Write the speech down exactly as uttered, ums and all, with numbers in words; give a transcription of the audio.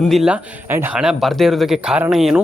ಬಂದಿಲ್ಲ ಆ್ಯಂಡ್ ಹಣ ಬರದೇ ಇರೋದಕ್ಕೆ ಕಾರಣ ಏನು?